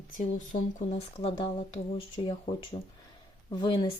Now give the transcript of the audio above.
Цілу сумку наскладала того, що я хочу винести.